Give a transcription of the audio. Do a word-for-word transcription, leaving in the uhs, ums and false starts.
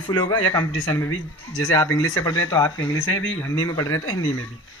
Full होगा या competition में भी। जैसे आप इंग्लिश से पढ़ रहे हैं तो आप इंग्लिश से भी, हिंदी में पढ़ रहे हैं तो हिंदी में भी।